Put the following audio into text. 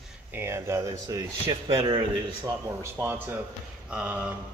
And they shift better, they're just a lot more responsive.